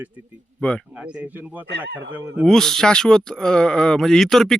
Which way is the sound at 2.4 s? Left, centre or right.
Centre.